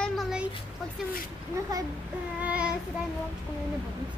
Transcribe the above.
Малий Максим нехай сідає на лавочку, ми не будемо.